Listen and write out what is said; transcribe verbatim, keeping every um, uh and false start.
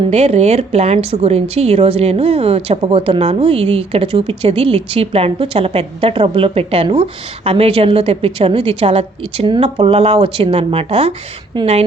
ఉండే rare plants గురించి ఈరోజు నేను చెప్పబోతున్నాను. ఇది ఇక్కడ చూపించేది లిచ్చీ ప్లాంట్. చాలా పెద్ద ట్రబ్లో పెట్టాను, అమెజాన్లో తెప్పించాను. ఇది చాలా చిన్న పుల్లలా వచ్చిందనమాట. నైన్.